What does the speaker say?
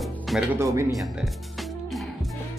मेरे को तो अभी नहीं आता है।